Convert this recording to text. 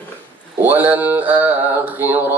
وللآخرة.